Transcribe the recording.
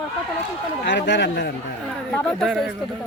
আরে দাঁড়ান দাঁড়ান দাঁড়ান। বাবার কাছে স্থগিত।